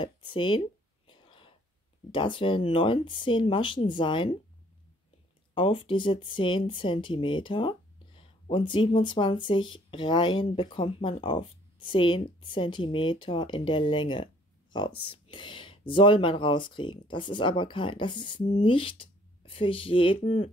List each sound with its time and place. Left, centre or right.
0.0 s a sound: centre
2.1 s speech: centre
5.5 s speech: centre